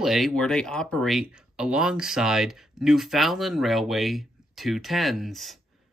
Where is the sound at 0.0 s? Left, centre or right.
Centre.